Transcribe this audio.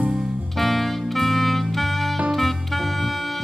(no speech)